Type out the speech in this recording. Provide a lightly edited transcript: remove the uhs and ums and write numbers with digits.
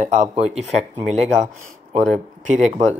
आपको इफ़ेक्ट मिलेगा। और फिर एक बार।